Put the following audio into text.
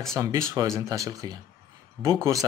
85% ni tashkil qilgan. Bu.